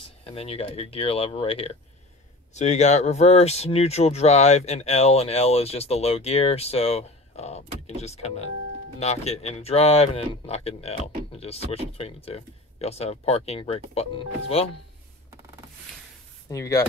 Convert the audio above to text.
And then you got your gear lever right here. So you got reverse, neutral, drive, and L, and L is just the low gear. So you can just kind of knock it in drive and then knock it in L and just switch between the two. You also have parking brake button as well. And you got